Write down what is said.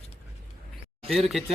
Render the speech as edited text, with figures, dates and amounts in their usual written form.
పేరు.